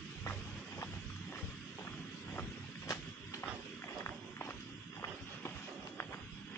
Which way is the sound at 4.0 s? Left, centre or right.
Left.